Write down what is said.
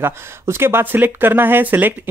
उसके बाद सिलेक्ट करना है सिलेक्ट।